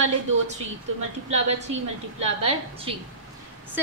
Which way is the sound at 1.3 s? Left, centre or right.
Centre.